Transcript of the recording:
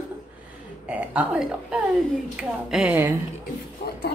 É, olha ali, cara. É. Tá.